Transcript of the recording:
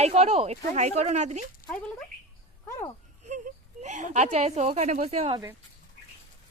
High করো, একটু high করো নাতনি। হাই বলে দাও, করো। আচ্ছা এসো, ওখানে বসে হবে।